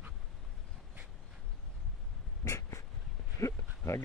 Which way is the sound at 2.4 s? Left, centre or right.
Left.